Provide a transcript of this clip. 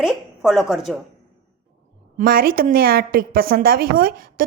Trick follow કરજો. મારી તમને આ ટ્રીક પસંદ આવી હોય તો